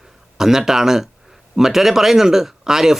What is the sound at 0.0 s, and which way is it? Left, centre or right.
Speech, centre.